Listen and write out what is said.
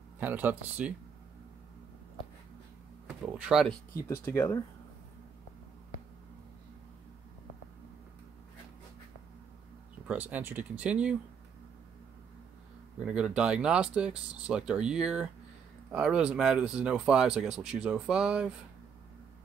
Kind of tough to see, but we'll try to keep this together. So press enter to continue. We're going to go to diagnostics, select our year. It really doesn't matter, this is an 05, so I guess we'll choose 05.